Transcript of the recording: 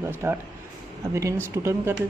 Start. अभी rinse 2 time कर देते।